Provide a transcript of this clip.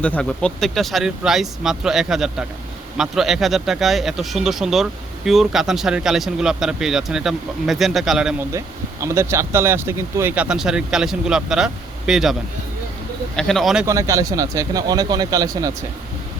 থাকবে। প্রত্যেকটা শাড়ির প্রাইস মাত্র 1000 টাকা। মাত্র 1000 টাকায় এত সুন্দর সুন্দর পিওর কাতান শাড়ির কালেকশনগুলো আপনারা পেয়ে যাচ্ছেন। এটা মেজেন্টা কালারের মধ্যে। আমাদের চারতলায় আসলে কিন্তু এই কাতান শাড়ির কালেকশনগুলো আপনারা পেয়ে যাবেন। এখানে অনেক অনেক কালেকশন আছে, এখানে অনেক অনেক কালেকশন আছে।